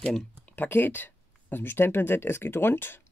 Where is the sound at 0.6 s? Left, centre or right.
Left.